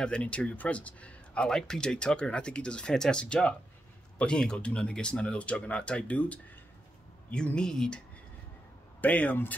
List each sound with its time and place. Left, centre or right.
0.0 s speech: centre
7.5 s speech: centre
9.0 s speech: left